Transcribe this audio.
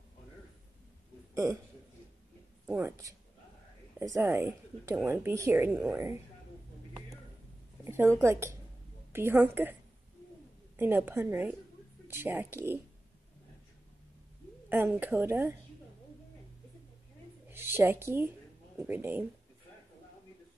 Watch. As I don't want to be here anymore. If I look like Bianca, I know pun, right? Jackie. Coda. Shecky. Weird name.